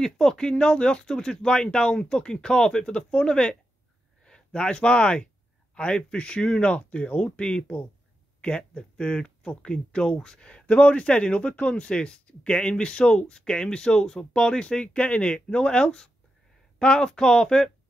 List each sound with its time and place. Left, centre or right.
0.0 s speech: centre